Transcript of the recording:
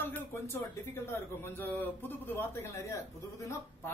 கொஞ்சம் டிஃபிகல்ட்டா இருக்கும், கொஞ்சம் புது புது வார்த்தைகள் நிறைய, புது புதுனா.